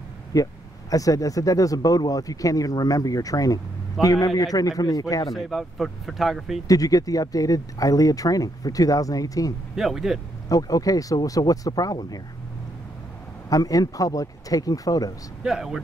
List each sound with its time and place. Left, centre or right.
0.3 s speech: left
5.3 s speech: centre
6.7 s speech: left
9.8 s speech: centre
10.5 s speech: left
13.5 s speech: left
15.4 s speech: centre